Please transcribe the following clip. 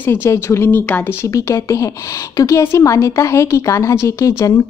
इसे जय झूलनी एकादशी भी कहते हैं, क्योंकि ऐसी मान्यता है कि कान्हा जी के जन्म।